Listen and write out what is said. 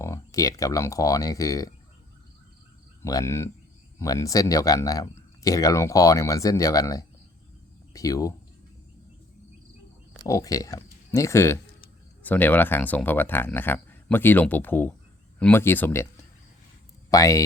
เกศกับลำคอนี่คือ เหมือนเส้นเดียวกันนะครับ เกศกับลำคอเนี่ยเหมือนเส้นเดียวกันเลย ผิว โอเคครับ นี่คือสมเด็จวัดระฆังทรงพระประธานนะครับ เมื่อกี้หลวงปู่ภู เมื่อกี้สมเด็จ ไป